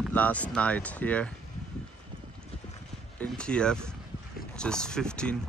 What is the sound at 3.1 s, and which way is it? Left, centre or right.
Speech, centre.